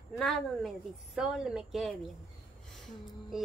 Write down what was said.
Nada me di, solo me quedé viendo. Y